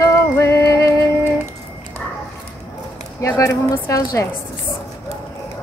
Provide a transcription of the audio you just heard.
E agora eu vou mostrar os gestos.